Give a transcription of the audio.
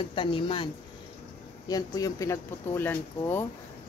Taniman. Yan po yung pinagputulan ko.